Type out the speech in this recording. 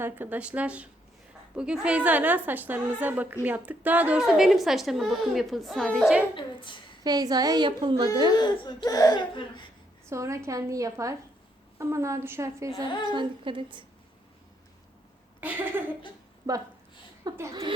Arkadaşlar. Bugün Feyza'yla saçlarımıza bakım yaptık. Daha doğrusu benim saçlarıma bakım yapıldı sadece. Evet. Feyza'ya yapılmadı. Ben sonra kendim yaparım. Sonra kendi yapar. Aman ha düşer Feyza, lütfen dikkat et. Bak.